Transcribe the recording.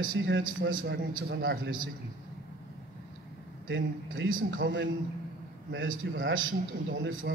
Sicherheitsvorsorgen zu vernachlässigen. Denn Krisen kommen meist überraschend und ohne Vorwarnung.